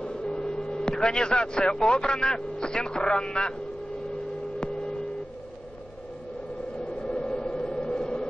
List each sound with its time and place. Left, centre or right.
0.0 s hum: centre
0.8 s speech: centre
6.8 s a sound: centre